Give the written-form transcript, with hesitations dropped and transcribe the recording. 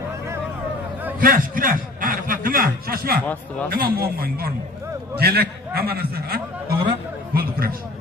Kurash, kurash. Ha, Rifat, nima? Shoshma. Bosdi, bosdi. Nima muammoing bormi? Jelak, hamma narsa, ha? To'g'ri? Bo'ldi, kurash.